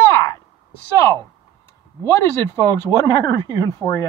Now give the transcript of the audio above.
God! So, what is it, folks? What am I reviewing for you?